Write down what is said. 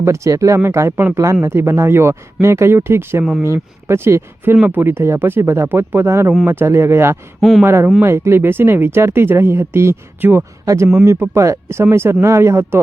ખબર છે, એટલે અમે કાંઈ પણ પ્લાન નથી બનાવ્યો. મેં કહ્યું, ઠીક છે મમ્મી. પછી ફિલ્મ પૂરી થયા પછી બધા પોતપોતાના રૂમમાં ચાલ્યા ગયા. હું મારા રૂમમાં એકલી બેસીને વિચારતી જ રહી હતી, જો આજે મમ્મી પપ્પા સમયસર ન આવ્યા હોત તો.